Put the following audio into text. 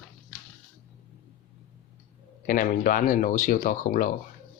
Cái này mình đoán là nổ siêu to khổng lồ.